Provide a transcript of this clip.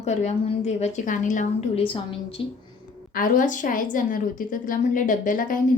करूया म्हणून देवाची गाणी लावून ठेवली स्वामींची. आरू आज शाळेत जाणार होती, तर तिला म्हटलं डब्याला काय नाही.